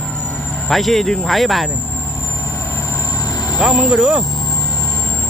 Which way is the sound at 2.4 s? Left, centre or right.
Left.